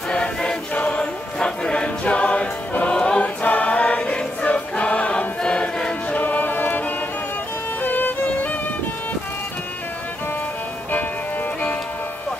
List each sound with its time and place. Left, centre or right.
0.1 s music: centre
2.9 s choir: centre
3.4 s choir: left
6.1 s music: left
7.8 s music: left